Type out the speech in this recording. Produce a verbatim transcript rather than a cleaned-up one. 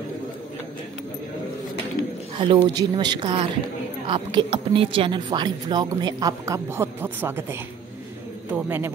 Hello जी नमस्कार, आपके अपने चैनल पहाड़ी व्लॉग में आपका बहुत बहुत स्वागत है। तो मैंने।